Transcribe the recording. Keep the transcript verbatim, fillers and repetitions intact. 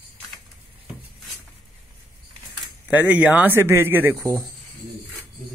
पहले यहां से भेज के देखो।